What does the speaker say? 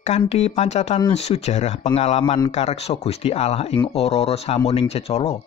Kanthi pancatan sujarah pengalaman kareksa Gusti Allah ing ora-ora samuning cecala.